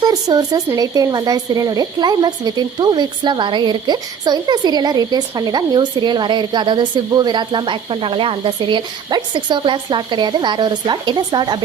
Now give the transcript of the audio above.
Sources நினைத்தேன் வந்தாய் சீரியலுடைய climax within 2 வீக்ஸில் வர இருக்கு. ஸோ இந்த சீரியலை ரீப்ளேஸ் பண்ணி தான் நியூ சீரியல் வர இருக்கு. அதாவது சிப்பு விராத்லாம் ஆக்ட் பண்ணுறாங்களே அந்த serial. But 6 o'clock slot கிடையாது, வேற ஒரு ஸ்லாட். என்ன ஸ்லாட்?